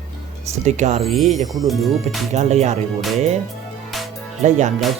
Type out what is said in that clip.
စတစ်ကာတွေယခုလိုမျိုးပန်းချီကားလက်ရာတွေကိုလည်းလက်ရာမြောက်။